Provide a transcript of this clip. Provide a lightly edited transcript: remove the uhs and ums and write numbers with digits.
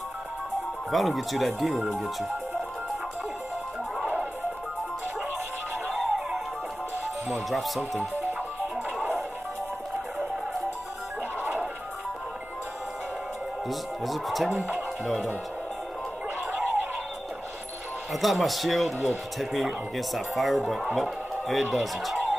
If I don't get you, that demon will get you. Come on, drop something. Does it protect me? No, it don't. I thought my shield will protect me against that fire, but nope, it doesn't.